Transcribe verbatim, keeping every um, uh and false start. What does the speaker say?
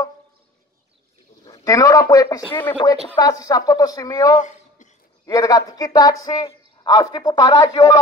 Την ώρα που η επιστήμη που έχει φτάσει σε αυτό το σημείο, η εργατική τάξη, αυτή που παράγει όλο